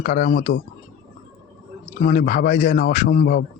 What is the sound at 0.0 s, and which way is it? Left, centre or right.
Speech, left.